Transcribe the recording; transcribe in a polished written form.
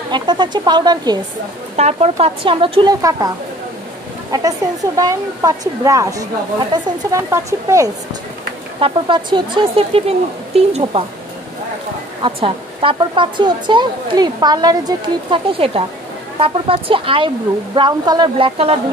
একটা থাকছে powder case, তারপর পাচ্ছি আমরা চুলের কাটা, একটা সেন্সোডাইন পাচ্ছি ব্রাশ, একটা সেন্সোডাইন পাচ্ছি পেস্ট, তারপর পাচ্ছি হচ্ছে সেফটি পিন 3 ঝোপা। আচ্ছা, তারপর পাচ্ছি হচ্ছে ক্লিপ, পার্লারে যে ক্লিপ থাকে সেটা। তারপর পাচ্ছি eyebrow, brown colour, black colour.